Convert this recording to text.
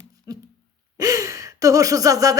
Того, що за